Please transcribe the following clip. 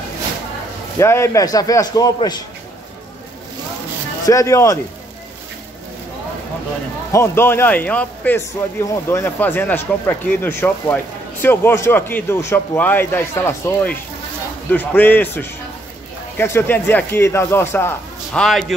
E aí, mestre, já fez as compras? Você é de onde? Rondônia. Rondônia aí, uma pessoa de Rondônia fazendo as compras aqui no Shopway. O senhor gostou aqui do Shopway, das instalações, dos preços? O que é que o senhor tem a dizer aqui da nossa rádio?